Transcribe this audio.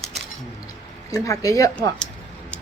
กินผักเยอะๆพ่อ